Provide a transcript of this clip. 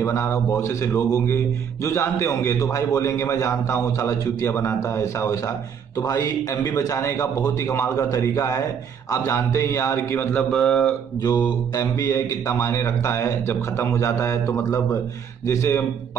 बना रहा हूँ। बहुत से ऐसे लोग होंगे जो जानते होंगे तो भाई बोलेंगे मैं जानता हूँ साला चूतिया बनाता है ऐसा वैसा। तो भाई MB बचाने का बहुत ही कमाल का तरीका है। आप जानते ही यार कि मतलब जो MB है कितना मायने रखता है, जब ख़त्म हो जाता है तो मतलब जैसे।